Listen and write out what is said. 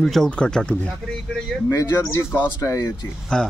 Out करता तुम्ही? Major जी cost आहे याची.